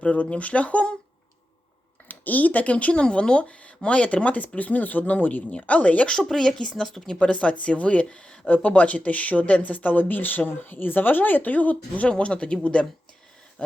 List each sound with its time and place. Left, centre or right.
0.0 s speech: left
2.0 s speech: left
6.1 s speech: centre
7.2 s speech: left
13.6 s a sound: left